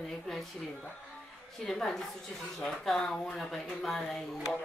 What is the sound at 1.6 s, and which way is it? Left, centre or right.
A woman's voice, centre.